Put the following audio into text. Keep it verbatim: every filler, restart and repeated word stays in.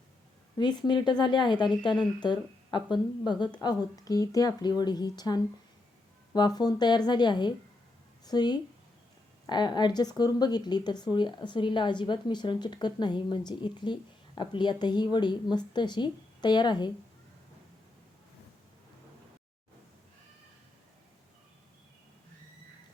वीस मिनिटं झाले आहेत आणि त्यानंतर आपण बघत आहोत की इथे आपली वडी ही छान वाफवून तयार झाली आहे. सुरी ॲडजस्ट करून बघितली तर सुरी सुरीला अजिबात मिश्रण चिटकत नाही, म्हणजे इथली आपली आता ही वडी मस्त अशी तयार आहे.